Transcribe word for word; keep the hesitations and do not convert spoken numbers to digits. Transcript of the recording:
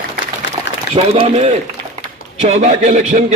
चौदह में चौदह के इलेक्शन के।